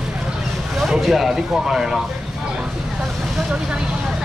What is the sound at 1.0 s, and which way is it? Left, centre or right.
Speech, centre.